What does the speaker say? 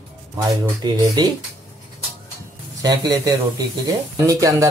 हमारी रोटी रेडी। सेंक लेते हैं रोटी के लिए। पन्नी के अंदर।